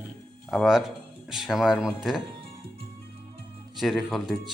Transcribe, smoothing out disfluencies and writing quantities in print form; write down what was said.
আবার সেমাইয়ের মধ্যে চেরি ফল দিচ্ছি।